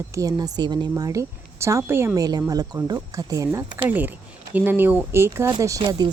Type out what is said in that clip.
ಅಕ್ಕಿಯನ್ನು ಸೇವನೆ ಮಾಡಿ ಚಾಪೆಯ ಮೇಲೆ ಮಲ್ಕೊಂಡು ಕಥೆಯನ್ನು ಕಳೀರಿ. ಇನ್ನು ನೀವು ಏಕಾದಶಿಯ ದಿವಸ.